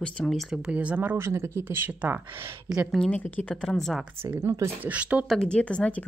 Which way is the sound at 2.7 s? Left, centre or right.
Centre.